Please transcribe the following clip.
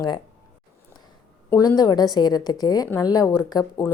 உளுந்த வடை செய்கிறதுக்கு நல்லா ஒரு கப்.